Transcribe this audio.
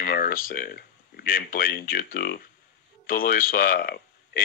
El gameplay en YouTube, todo eso ha